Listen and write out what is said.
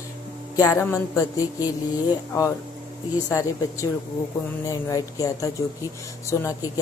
11 month birthday के लिए। और ये सारे बच्चे लोगों को हमने इनवाइट किया था जो कि सोना के।